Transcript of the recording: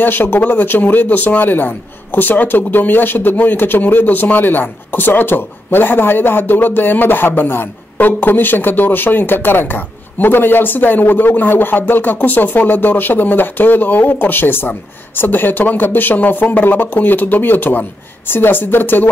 Gobolada Jamhuuriyadda Somaliland, ku socoto guddoomiyaasha degmooyinka Jamhuuriyadda Somaliland, ku socoto madaxda hay-adaha dowladda ee madaxa bannaan, og Komishanka Doorashooyinka Qaranka. Mudanayaal, sida aynu wada ognahay, waxaa dalka kusoo foolle doorashada madaxtooyada oo u qorshaysan 13-ka bisha Noofembar 2017. Sidaasi darteed.